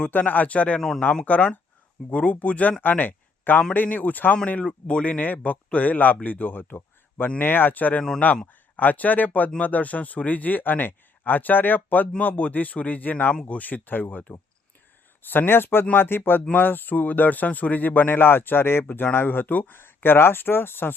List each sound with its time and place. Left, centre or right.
0.1 s speech: left
0.8 s speech: centre
1.3 s speech: left
4.6 s speech: left
13.3 s speech: centre
13.6 s speech: left